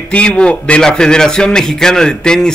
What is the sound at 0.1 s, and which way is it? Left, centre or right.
Speech, centre.